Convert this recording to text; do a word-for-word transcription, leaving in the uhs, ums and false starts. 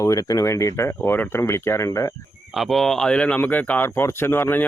സൗകര്യത്തിന് വേണ്ടിയിട്ട് ഓരോരുത്തരും വിളിക്കാറുണ്ട്. അപ്പോൾ അതിൽ നമുക്ക് കാർ പോർച്ച് എന്ന് പറഞ്ഞു കഴിഞ്ഞാൽ.